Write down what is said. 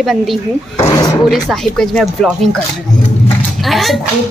बंदी हूँ इस पूरे साहिबगंज में अब ब्लॉगिंग कर रही हूँ। ऐसे।